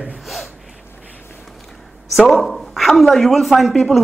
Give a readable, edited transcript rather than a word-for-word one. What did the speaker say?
So, alhamdulillah, you will find people.